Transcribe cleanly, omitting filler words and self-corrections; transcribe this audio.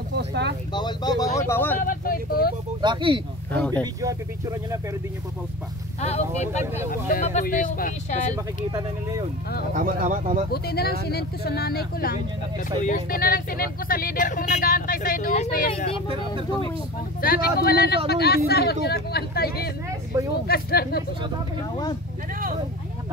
Post ha? Bawal, bawal, bawal, bawal. Bawal to i-post? Rocky. Ah, okay. Video, pipicturean nyo lang pero di nyo pa-post pa. Ah, okay. Pag lumabas na yung official. Kasi makikita na nila yun. Tama, tama, tama. Buti na lang sinend ko sa nanay ko lang. Buti na lang sinend ko sa leader kong nag-aantay sa head office. Sabi ko wala nang pag-asa, huwag niyo na akong antayin. Bukas na. Ano?